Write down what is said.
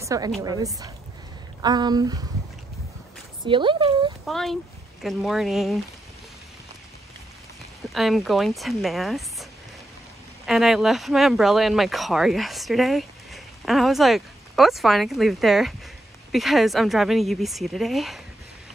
So anyways, see you later. Bye. Good morning. I'm going to mass and I left my umbrella in my car yesterday and I was like, oh, it's fine, I can leave it there because I'm driving to UBC today.